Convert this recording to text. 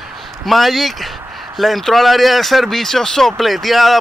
Magic le entró al área de servicio sopleteada.